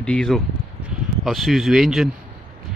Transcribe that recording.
Diesel Isuzu engine.